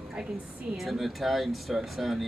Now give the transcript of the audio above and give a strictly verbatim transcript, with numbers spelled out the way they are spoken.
I can see It's an him. Italian start sounding.